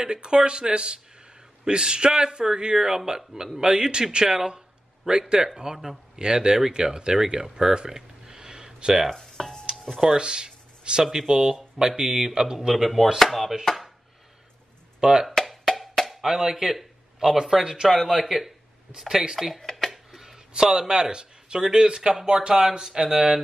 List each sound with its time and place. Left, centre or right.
0.0 s speech: right
7.7 s a sound: centre
9.1 s stir: centre
10.1 s speech: right
12.6 s speech: centre
15.0 s speech: centre
15.7 s music: centre
16.6 s a sound: centre
17.4 s speech: centre
19.6 s a sound: centre
20.5 s speech: centre